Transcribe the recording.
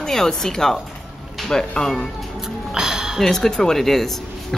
I would seek out, but it's good for what it is.